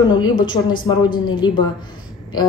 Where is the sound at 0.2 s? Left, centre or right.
Centre.